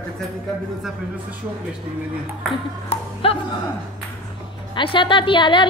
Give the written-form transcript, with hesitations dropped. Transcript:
Dacă ți-a picat biluța pe jos, se și oprește imediat. Așa, tati, aleargă.